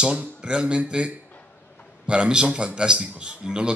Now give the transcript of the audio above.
Son realmente, para mí son fantásticos, y no lo